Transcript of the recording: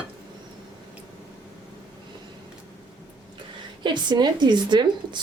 Hepsini dizdim.